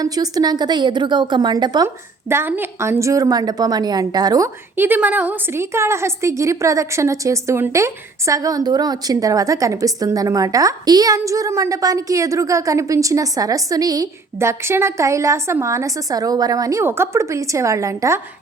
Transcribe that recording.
చూస్తున్నాం కదా ఎదురుగా ఒక మండపం, దాన్ని అంజూర్ మండపం అని అంటారు. ఇది మనం శ్రీకాళహస్తి గిరి ప్రదక్షిణ చేస్తూ ఉంటే సగం దూరం వచ్చిన తర్వాత కనిపిస్తుందన్నమాట. ఈ అంజూరు మండపానికి ఎదురుగా కనిపించిన సరస్సుని దక్షిణ కైలాస మానస సరోవరం అని ఒకప్పుడు పిలిచేవాళ్ళంట.